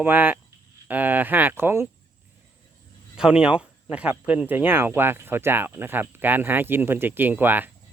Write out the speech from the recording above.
ราะว่า หากของ ข้าวเหนียวนะครับ เพิ่นจะยาวกว่าข้าวเจ้านะครับ การหากินเพิ่นจะเก่งกว่า